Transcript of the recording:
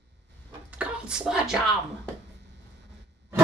Called Sludge 'em.